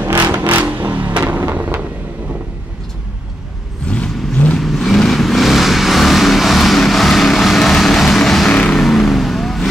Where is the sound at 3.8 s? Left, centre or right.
Centre.